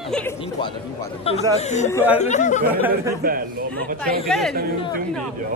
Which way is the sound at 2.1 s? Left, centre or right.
Centre.